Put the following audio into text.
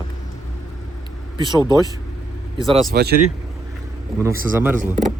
Пішов дощ, і зараз ввечері воно все замерзло.